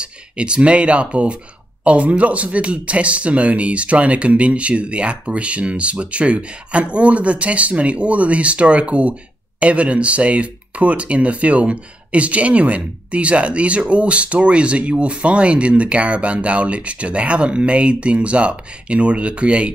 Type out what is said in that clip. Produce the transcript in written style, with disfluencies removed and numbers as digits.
It's made up of lots of little testimonies trying to convince you that the apparitions were true. And all of the testimony, all of the historical evidence they've put in the film is genuine. These are all stories that you will find in the Garabandal literature. They haven't made things up in order to create